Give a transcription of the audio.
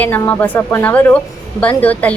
ನಮ್ಮ ಬಸಪ್ಪನವರು ಬಂದು.